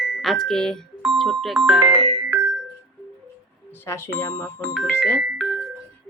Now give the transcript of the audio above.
আজকে ছোট্ট একটা শাশুড়ি আম্মা ফোন করছে।